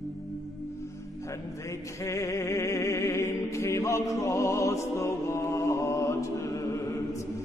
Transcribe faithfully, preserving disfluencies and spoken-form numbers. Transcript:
And they came, came across the waters.